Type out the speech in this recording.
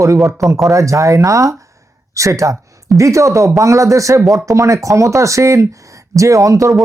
পরিবর্তন করা যায় না সেটা। দ্বিতীয়ত, বাংলাদেশে বর্তমানে ক্ষমতাসীন যে।